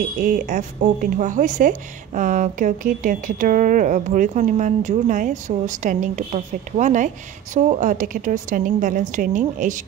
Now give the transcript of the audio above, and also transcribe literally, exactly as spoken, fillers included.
A F O পিন্ধোৱা হৈছে, কিয় কি তেখেতৰ ভৰিখন ইমান জোৰ নাই, চ' ষ্টেণ্ডিংটো পাৰফেক্ট হোৱা নাই। চ' তেখেতৰ standing balance training H.